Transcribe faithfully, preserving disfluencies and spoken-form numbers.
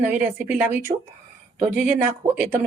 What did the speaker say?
નવી રેસીપી લાવી છું, તો જે જે નાખું એ તમને.